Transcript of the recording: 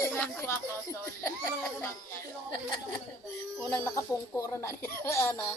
Unang nakapungko ra na niya, ana.